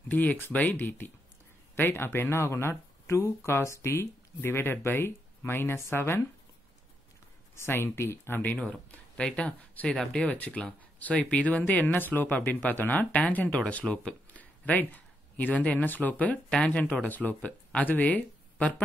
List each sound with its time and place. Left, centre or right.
0.1 s speech: left
7.5 s speech: left
9.1 s speech: centre